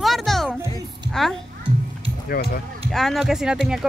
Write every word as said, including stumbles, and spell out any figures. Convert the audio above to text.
Gordo. Ah. ¿Qué pasó? Ah, no, que si no tenía.